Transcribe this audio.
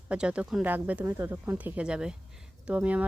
বা যতক্ষণ রাখবে তুমি ততক্ষণ থেকে যাবে। তো আমি আমার